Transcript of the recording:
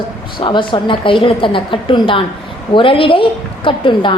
அவ சொன்ன கையிலெடுத்த அந்த கட்டுண்டான், உரலிடை கட்டுண்டான்.